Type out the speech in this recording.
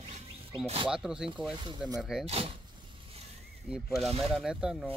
Como 4 o 5 veces de emergencia. Y pues la mera neta no.